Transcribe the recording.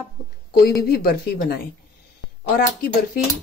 कोई भी बर्फी बनाएं और आपकी बर्फी।